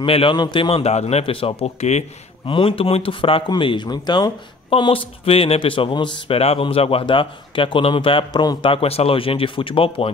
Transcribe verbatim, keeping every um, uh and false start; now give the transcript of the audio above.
Melhor não ter mandado, né, pessoal? Porque muito, muito fraco mesmo. Então, vamos ver, né, pessoal? Vamos esperar, vamos aguardar o que a Konami vai aprontar com essa lojinha de eFootball Point.